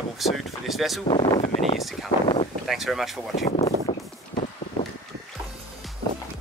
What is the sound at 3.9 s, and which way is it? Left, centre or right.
Vehicle, left.